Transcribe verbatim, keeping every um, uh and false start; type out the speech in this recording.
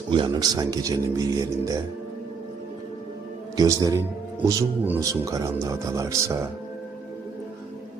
Uyanırsan gecenin bir yerinde, gözlerin uzun uzun karanlığa dalarsa,